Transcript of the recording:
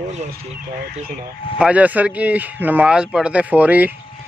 बस ठीक ठाक, तू सुना। आज असर की नमाज़ पढ़ते फौरी।